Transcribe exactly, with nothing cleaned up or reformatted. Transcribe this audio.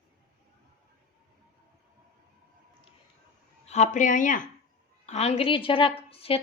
આપણે અહીંયા આંગળી જરાક.